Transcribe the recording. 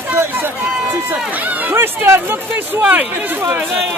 30 seconds, 2 seconds. Kristen, look this way! This way, there.